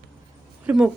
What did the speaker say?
ഒരു